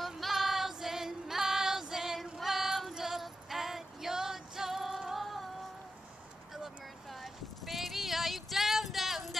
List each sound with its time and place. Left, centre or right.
0.0 s music: centre
2.3 s child singing: centre
3.0 s music: centre
7.1 s clip-clop: centre